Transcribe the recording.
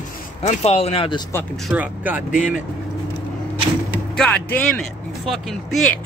I'm falling out of this fucking truck. God damn it. God damn it, you fucking bitch.